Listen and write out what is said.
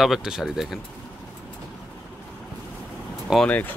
একটা শাড়ি দেখেন, অনেক।